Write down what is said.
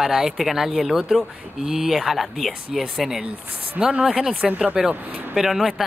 Para este canal y el otro, y es a las 10 y es en el... No, no es en el centro, pero no es tan